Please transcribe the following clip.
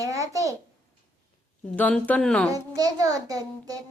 দন্তন্য। দন্তে।